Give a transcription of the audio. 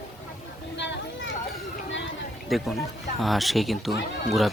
দেখুন, সে কিন্তু ঘোরা।